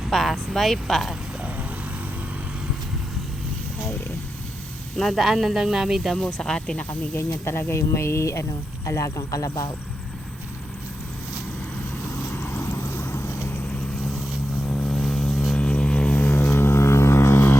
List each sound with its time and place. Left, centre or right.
0.1 s speech: centre
5.1 s speech: centre
6.1 s speech: centre
6.7 s speech: left
7.2 s speech: left
7.7 s speech: left
12.3 s vehicle: left
12.9 s clip-clop: left
14.7 s vehicle: centre
15.3 s a sound: centre
15.5 s a sound: left
16.5 s a sound: left